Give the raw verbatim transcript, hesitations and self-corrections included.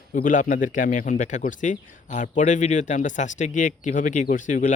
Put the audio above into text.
ওইগুলো আপনাদেরকে আমি এখন ব্যাখ্যা করছি। আর পরের ভিডিওতে আমরা সাস্টে গিয়ে কীভাবে কী করছি ওইগুলো।